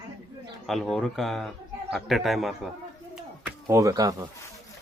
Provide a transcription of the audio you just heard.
ಅಲ್ಲಿ ಹೋರಕ ಅಟ್ಟೆ ಟೈಮ್ ಆಗ್ತದ, ಹೋಗ್ಬೇಕಾಗ್ತದ.